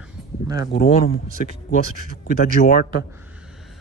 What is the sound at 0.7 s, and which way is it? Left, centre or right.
Speech, left.